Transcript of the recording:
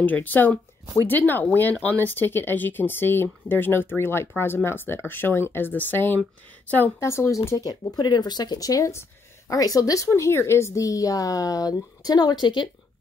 So we did not win on this ticket. As you can see, there's no three like prize amounts that are showing as the same. So that's a losing ticket. We'll put it in for second chance. All right, so this one here is the $10 ticket.